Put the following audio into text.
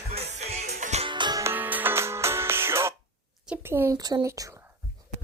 Тип я нічого не чула.